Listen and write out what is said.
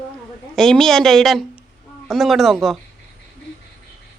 Amy and Aiden, ഒന്നും ഇങ്ങോട്ട് നോക്കോ.